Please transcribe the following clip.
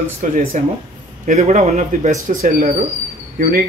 తో చేసాము. ఇది కూడా one of the best seller, unique.